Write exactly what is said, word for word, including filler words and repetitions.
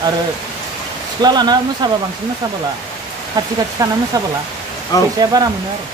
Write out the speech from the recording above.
आरो सिख्ला लाना मोसाबा, बांसिन मोसाबोला, खाथि खाथि थाना मोसाबोला फैसाया बारा मोनो आरो।